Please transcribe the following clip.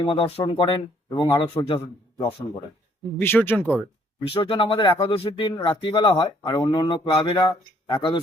দর্শন করেন এবং আলোকসজ্জা দর্শন করেন। বিসর্জন কবে? বিসর্জন আমাদের একাদশীর দিন রাত্রিবেলা হয়, আর অন্য অন্য ক্লাবেরা একাদশী।